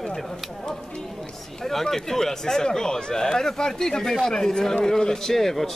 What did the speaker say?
Anche tu è la stessa cosa, eh. Ero partito perfetto. Infatti, lo dicevo.